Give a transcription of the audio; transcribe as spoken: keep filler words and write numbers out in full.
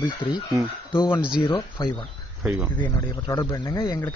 Three ம் two one zero five one. Five one. இது என்னுடைய தொடர்பு எண்ணுங்க. எங்களுக்கு.